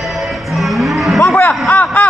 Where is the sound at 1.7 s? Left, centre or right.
Left.